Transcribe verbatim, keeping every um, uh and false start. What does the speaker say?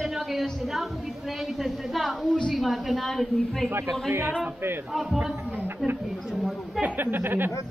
Noge još jedanput i spremite se da uživate narednih pet kilometara, a poslije trke ćemo tek uživati.